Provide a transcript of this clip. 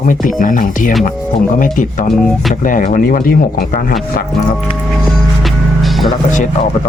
ไม่ติดนะหนังเทียมอ่ะผมก็ไม่ติดตอนแรกๆวันนี้วันที่ 6 ของการหัดสักนะครับ แล้วเราก็เช็ดออกไป